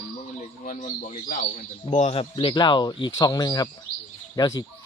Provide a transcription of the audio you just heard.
มันบอกเลขเล่ากัน บอครับเลขเล่าอีกช่องหนึ่งครับ เดี๋ยวสิ